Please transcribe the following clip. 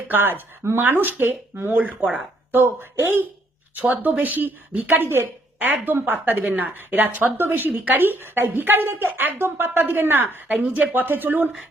কাজ মানুষকে মোল্ড করা। তো এই ছদ্মবেশী ভিখারিদের একদম পাত্তা দেবেন না। এরা ছদ্মবেশী ভিখারি, তাই ভিখারিদেরকে একদম পাত্তা দিবেন না। তাই নিজের পথে চলুন।